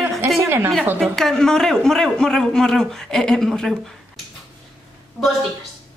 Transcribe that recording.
Enséñame a foto. Mira, morreu, morreu, morreu, morreu, morreu. Bos días.